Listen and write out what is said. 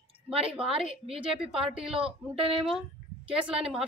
మరి వారి బీజేపీ పార్టీలో ఉంటేనేమో కేసులన్నీ మాఫీ.